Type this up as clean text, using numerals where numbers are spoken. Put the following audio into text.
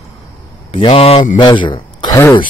Beyond measure. Curse.